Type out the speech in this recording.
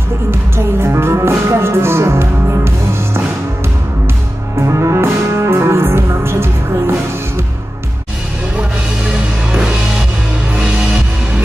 Inaczej lekki, nie każdy się we mnie mieści. Nic nie mam przeciwko, jeśli.